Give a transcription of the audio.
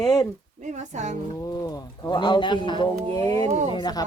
น ไม่มาสั่ง โอ้ เขาเอา4 โมงเย็น นี่นะคะ